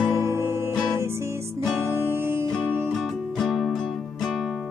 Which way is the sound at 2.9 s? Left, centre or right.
Centre.